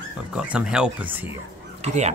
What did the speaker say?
I've got some helpers here. Get out.